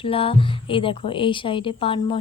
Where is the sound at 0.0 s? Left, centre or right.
Centre.